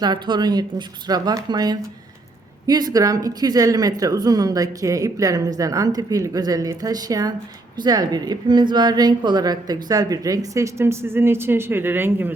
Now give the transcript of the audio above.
Torun yırtmış, kusura bakmayın. 100 gram 250 metre uzunluğundaki iplerimizden antipilik özelliği taşıyan güzel bir ipimiz var. Renk olarak da güzel bir renk seçtim sizin için. Şöyle rengimiz.